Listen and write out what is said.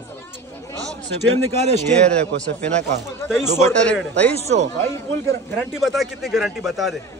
Stem निकाले, ये देखो सफीना का 2300 2300 भाई, फुल गारंटी बता, कितनी गारंटी बता दे।